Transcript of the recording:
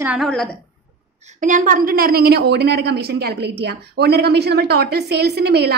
ആണ് ഉള്ളത്. അപ്പൊ ഞാൻ പറഞ്ഞിട്ടുണ്ടായിരുന്നു എങ്ങനെ ordinary commission calculate ചെയ്യാം. ഓർഡിനറി കമ്മീഷൻ നമ്മൾ ടോട്ടൽ സെയിൽസിന്റെ മേലാണ്.